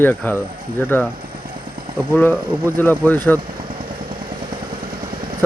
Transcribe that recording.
খাল, যেটা উপজেলা পরিষদ।